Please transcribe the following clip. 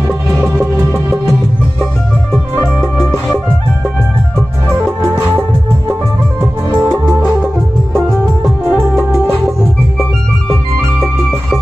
(no speech)